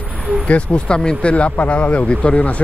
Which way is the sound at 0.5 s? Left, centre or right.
Left.